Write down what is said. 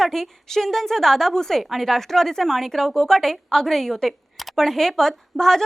शिंदेचे दादा भुसे आणि राष्ट्रवादीचे माणिकराव कोकाटे आग्रही होते, पण हे पद भाजप.